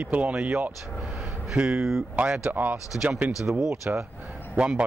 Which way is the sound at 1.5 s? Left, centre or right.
Centre.